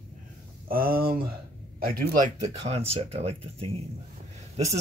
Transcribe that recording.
I do like the concept. I like the theme. This is